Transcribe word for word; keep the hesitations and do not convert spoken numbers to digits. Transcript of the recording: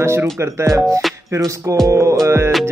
शुरू करता है, फिर उसको।